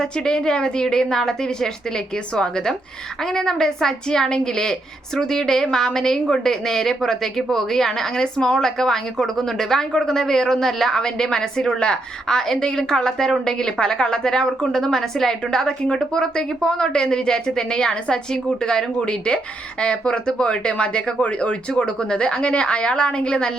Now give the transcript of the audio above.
സച്ചിയുടെയും രേവതിയുടെയും നാളത്തെ വിശേഷത്തിലേക്ക് സ്വാഗതം. അങ്ങനെ നമ്മുടെ സച്ചി ആണെങ്കിലേ ശ്രുതിയുടെ മാമനെയും കൊണ്ട് നേരെ പുറത്തേക്ക് പോവുകയാണ്. അങ്ങനെ സ്മോളൊക്കെ വാങ്ങിക്കൊടുക്കുന്നുണ്ട്. വാങ്ങിക്കൊടുക്കുന്ന വേറൊന്നുമല്ല, അവന്റെ മനസ്സിലുള്ള എന്തെങ്കിലും കള്ളത്തരം ഉണ്ടെങ്കിൽ, പല കള്ളത്തരം അവർക്കുണ്ടെന്ന് മനസ്സിലായിട്ടുണ്ട്, അതൊക്കെ ഇങ്ങോട്ട് പുറത്തേക്ക് പോന്നോട്ടെ എന്ന് വിചാരിച്ച് തന്നെയാണ് സച്ചിയും കൂട്ടുകാരും കൂടിയിട്ട് പുറത്ത് പോയിട്ട് മദ്യമൊക്കെ ഒഴിച്ചു കൊടുക്കുന്നത്. അങ്ങനെ അയാളാണെങ്കിൽ നല്ല